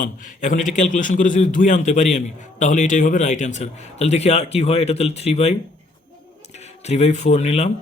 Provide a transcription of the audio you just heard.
এখন এটা ক্যালকুলেশন করে যদি 2 আনতে পারি আমি, তাহলে এটাই হবে রাইট অ্যান্সার। তাহলে দেখি কী হয় এটা। তাহলে 3/4 নিলাম।